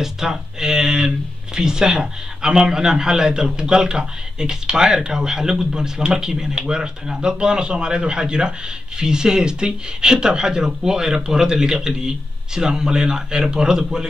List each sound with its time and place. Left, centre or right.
0.0 s speech: centre